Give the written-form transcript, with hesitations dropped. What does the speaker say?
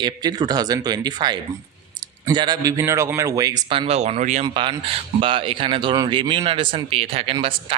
April 2025। যারা বিভিন্ন রকমের ওয়েগস পান বা অনারেরিয়াম পান বা এখানে ধরুন রেমিউনারেশন পেয়ে থাকেন বা।